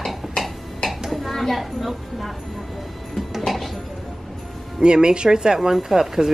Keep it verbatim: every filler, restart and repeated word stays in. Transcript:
Yeah, nope, not, not yet. We gotta shake it real quick. Yeah, make sure it's at one cup because